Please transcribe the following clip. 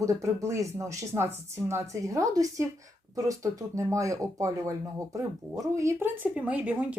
Буде приблизно 16-17 градусів, просто тут немає опалювального прибору. І, в принципі, мої бігоньки.